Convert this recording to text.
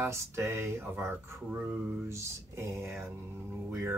Last day of our cruise, and we're